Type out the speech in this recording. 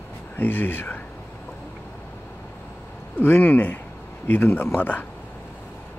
いるいる。上にね、いるんだ、まだ。